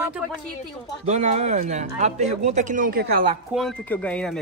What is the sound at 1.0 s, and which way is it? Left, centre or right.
Speech, centre.